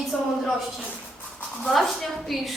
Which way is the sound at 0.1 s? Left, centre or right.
Left.